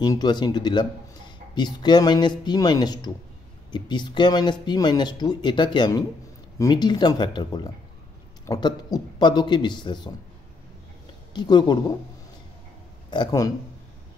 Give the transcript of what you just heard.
Into আছে, into দিলাম। P square minus P minus two, এই P square minus P minus two এটাকে আমি middle term factor করলাম, অর্থাৎ উৎপাদকে বিশ্লেষণ। কি করে করব এখন?